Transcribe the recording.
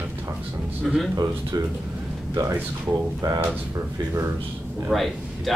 Of toxins, as opposed to the ice cold baths for fevers. Right.